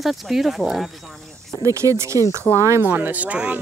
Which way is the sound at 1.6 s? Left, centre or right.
Right.